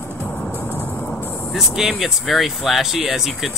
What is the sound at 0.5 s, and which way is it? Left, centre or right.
Vehicle, left.